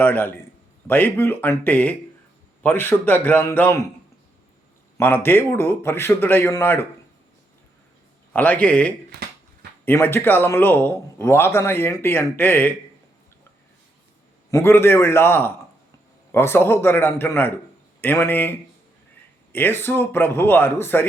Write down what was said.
మాట్లాడాలి. బైబిల్ అంటే పరిశుద్ధ గ్రంథం. మన దేవుడు పరిశుద్ధుడై ఉన్నాడు. అలాగే ఈ మధ్యకాలంలో వాదన ఏంటి అంటే, ముగ్గురు దేవుళ్ళ ఒక సహోదరుడు అంటున్నాడు. ఏమని? యేసు ప్రభువారు.